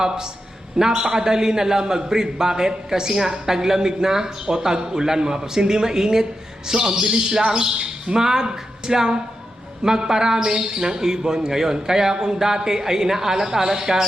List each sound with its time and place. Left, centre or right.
0.8 s a man's voice: centre